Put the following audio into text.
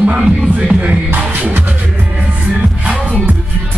My music ain't equal. Your ass in trouble if you.